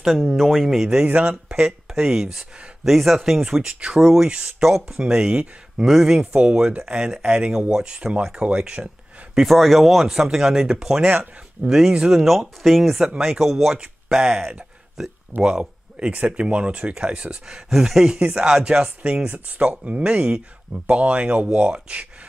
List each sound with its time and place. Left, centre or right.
0.0 s speech: centre
1.0 s speech: right
1.5 s speech: centre
8.5 s a sound: right
9.5 s speech: centre
12.2 s speech: centre
16.0 s speech: right
19.2 s speech: right